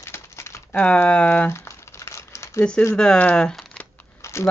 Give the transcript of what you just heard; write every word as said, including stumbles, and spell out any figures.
Uh, this is the